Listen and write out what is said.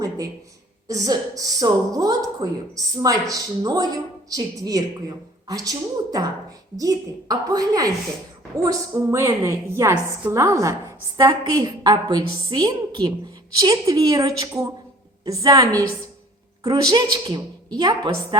З солодкою, смачною четвіркою. А чому так? Діти, а погляньте, ось у мене я склала з таких апельсинків четвірочку. Замість кружечків я поставила.